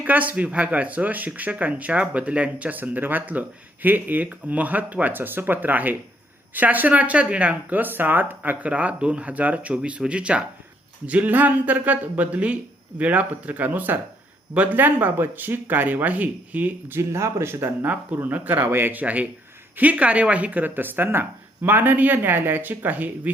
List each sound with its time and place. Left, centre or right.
0.0 s speech: right
16.9 s speech: right
17.8 s speech: right